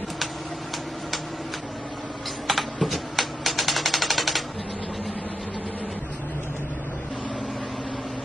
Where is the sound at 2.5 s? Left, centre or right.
Centre.